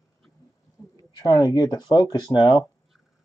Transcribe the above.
Trying to get the focus now.